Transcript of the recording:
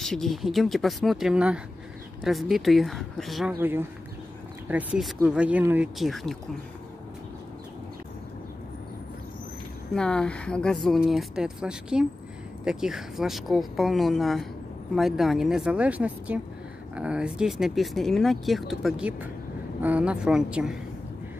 Идемте посмотрим на разбитую ржавую российскую военную технику. На газоне стоят флажки. Таких флажков полно на Майдане Незалежности. Здесь написаны имена тех, кто погиб на фронте.